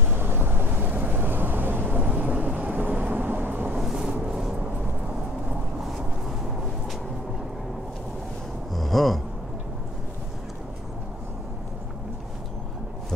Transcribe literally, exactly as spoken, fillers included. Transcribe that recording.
Aha.